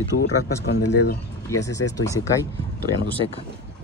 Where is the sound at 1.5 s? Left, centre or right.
Centre.